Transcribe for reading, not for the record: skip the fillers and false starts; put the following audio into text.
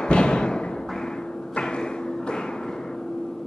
(no speech)